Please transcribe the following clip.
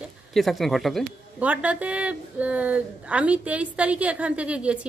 কে থাকতেন ঘরটাতে? ঘরটাতে আমি 23 তারিখে এখান থেকে গেছি।